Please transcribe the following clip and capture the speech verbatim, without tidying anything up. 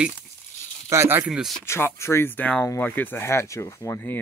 In fact, I can just chop trees down like it's a hatchet with one hand.